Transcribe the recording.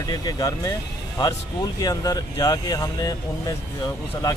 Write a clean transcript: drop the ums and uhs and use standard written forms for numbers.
के घर में, हर स्कूल के अंदर जाके हमने उनमें उस इलाके।